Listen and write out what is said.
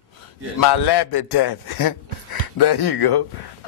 Yeah. My Laffy Taffy. There you go.